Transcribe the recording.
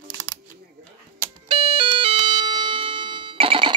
(no speech)